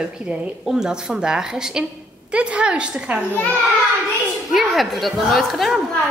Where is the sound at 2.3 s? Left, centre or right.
Centre.